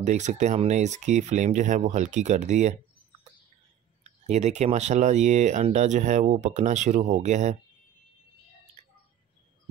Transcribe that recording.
देख सकते हैं हमने इसकी फ्लेम जो है वो हल्की कर दी है। ये देखिए माशाल्लाह ये अंडा जो है वो पकना शुरू हो गया है।